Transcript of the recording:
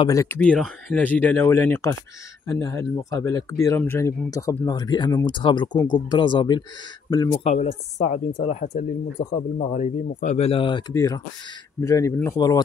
مقابلة كبيرة، لا جدال ولا نقاش أن هذه المقابلة كبيرة من جانب المنتخب المغربي أمام منتخب الكونغو برازافيل، من المقابلات الصعبين صراحة للمنتخب المغربي، مقابلة كبيرة من جانب النخبة.